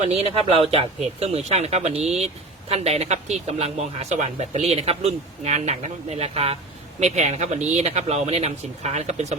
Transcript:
วันนี้นะครับเราจากเพจเครื่องมือช่างนะครับ วันนี้ท่านใดนะครับที่กำลังมองหาสว่านแบตเตอรี่นะครับรุ่นงานหนักนะครับในราคาไม่แพงนะครับวันนี้นะครับเรามาแนะนำสินค้านะครับเป็นส